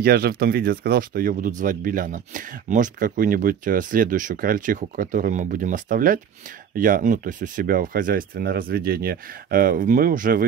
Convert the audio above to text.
Я же в том видео сказал, что ее будут звать Беляна. Может, какую-нибудь следующую крольчиху, которую мы будем оставлять, я, ну, то есть у себя в хозяйстве на разведение, мы уже